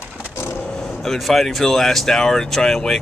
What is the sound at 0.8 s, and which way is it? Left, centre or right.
Speech, centre.